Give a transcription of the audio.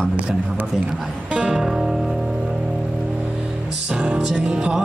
ฟังดูกันนะครับว่าเพลงอะไร สะใจพอ